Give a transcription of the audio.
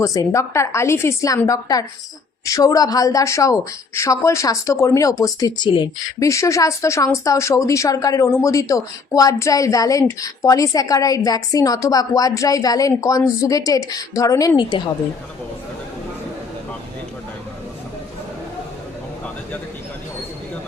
Hossain, doctor Alif Islam, doctor Sourav Haldar সহ সকল স্বাস্থ্যকর্মীরা উপস্থিত ছিলেন। বিশ্ব স্বাস্থ্য সংস্থা ও সৌদি সরকারের অনুমোদিত কোয়াড্রাইভ্যালেন্ট পলিস্যাকারাইড ভ্যাকসিন অথবা কোয়াড্রাইভ্যালেন্ট কনজুগেটেড ধরনের নিতে হবে। এখানে ব্যবস্থাটা করেছি হাফ ডে বা টাইম এবং তাদের যাতে টিকা নিয়ে অসুবিধা।